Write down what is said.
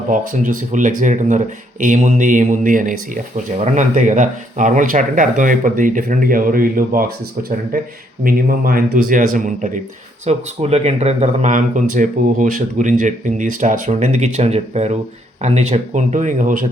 బాక్స్ని చూసి full excited ఉన్నారు, ఏముంది ఏముంది అనేసి. అఫ్కోర్స్ ఎవరన్నా అంతే కదా, నార్మల్ చాట్ అంటే అర్థమైపోద్ది, డిఫరెంట్గా ఎవరు వీళ్ళు బాక్స్ తీసుకొచ్చారంటే మినిమం ఆ ఎంతూజియాజం ఉంటుంది. సో స్కూల్లోకి ఎంటర్ అయిన తర్వాత మ్యామ్ కొంతసేపు హోషత్ గురించి చెప్పింది, స్టార్ స్టూడెంట్ ఎందుకు ఇచ్చామని చెప్పారు, అన్నీ చెప్పుకుంటూ ఇంకా హోషత్.